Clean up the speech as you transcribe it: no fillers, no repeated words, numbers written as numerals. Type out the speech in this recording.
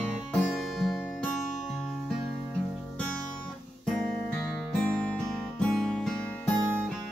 (no speech)